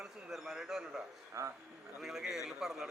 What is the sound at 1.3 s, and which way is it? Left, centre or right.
Speech, right.